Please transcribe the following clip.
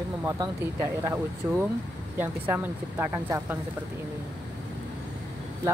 Memotong di daerah ujung yang bisa menciptakan cabang seperti ini. Lah,